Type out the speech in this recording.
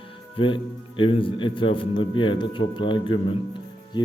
Ve evinizin etrafında bir yerde toprağa gömün.